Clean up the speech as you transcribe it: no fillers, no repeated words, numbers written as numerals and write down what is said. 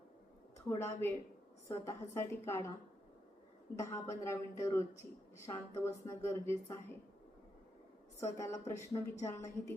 थोडा वेळ स्वतःसाठी काढा. 10-15 मिनटं रोजची शांत बसणं गरजेचं आहे. स्वतःला प्रश्न विचारणंही.